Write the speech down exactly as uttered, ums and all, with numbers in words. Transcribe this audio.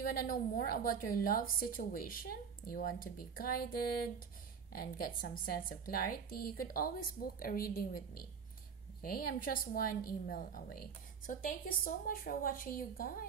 You wanna know more about your love situation, you want to be guided and get some sense of clarity, you could always book a reading with me. Okay, I'm just one email away. So thank you so much for watching, you guys.